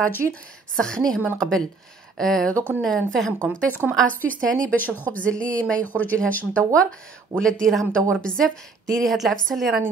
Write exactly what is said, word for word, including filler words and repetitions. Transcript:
الطاجين سخنيه من قبل. آه دوك نفهمكم، عطيتكم astuce تاني باش الخبز اللي ما يخرج لهاش مدور ولا ديرها مدور بزاف، ديري هاد العفسة اللي راني.